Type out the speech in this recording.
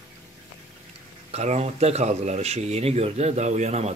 Karanlıkta kaldılar. Işığı yeni gördüler, daha uyanamadılar.